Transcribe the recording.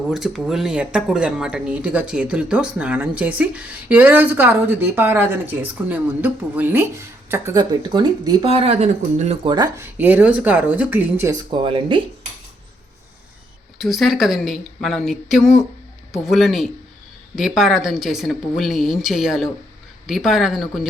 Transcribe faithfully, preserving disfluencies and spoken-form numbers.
ఊడ్చి పువ్వుల్ని ఎత్తకూడదు అనమాట. నీట్గా చేతులతో స్నానం చేసి ఏ రోజుకు ఆ రోజు దీపారాధన చేసుకునే ముందు పువ్వుల్ని చక్కగా పెట్టుకొని దీపారాధన కుందులను కూడా ఏ రోజుకు ఆ రోజు క్లీన్ చేసుకోవాలండి. చూశారు కదండి, మనం నిత్యము పువ్వులని దీపారాధన చేసిన పువ్వుల్ని ఏం చేయాలో, దీపారాధన కుంజ.